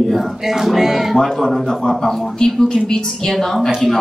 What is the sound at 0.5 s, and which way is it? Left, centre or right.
Speech, centre.